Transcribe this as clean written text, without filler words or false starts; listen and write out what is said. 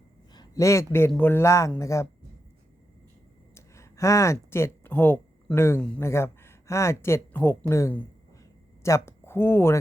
เลขเด่นบนล่างนะครับ 5761 นะครับ 5761 จับคู่นะ